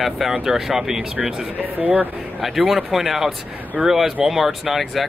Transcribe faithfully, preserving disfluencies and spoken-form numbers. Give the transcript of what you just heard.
Have found through our shopping experiences before. I do want to point out, we realize Walmart's not exactly